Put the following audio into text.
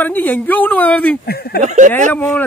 வரைஞ்சு எங்கேயோ ஒண்ணு வருது. ஏன் போகல.